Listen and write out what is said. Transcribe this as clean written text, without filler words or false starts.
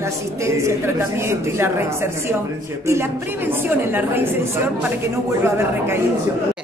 La asistencia, el tratamiento y la reinserción y la prevención en la reinserción para que no vuelva a haber recaídas.